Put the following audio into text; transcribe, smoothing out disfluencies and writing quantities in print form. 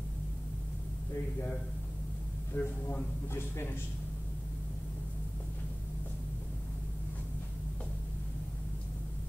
There you go. There's one we just finished.